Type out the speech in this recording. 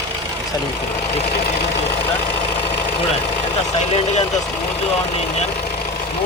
ఒకసారి మీకు డిక్కీ తీసి చూపిస్తా చూడండి, ఎంత సైలెంట్గా ఎంత స్మూత్గా ఉంది ఇంజన్.